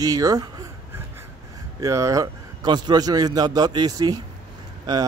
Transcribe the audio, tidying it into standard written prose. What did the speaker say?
Year. Yeah, construction is not that easy.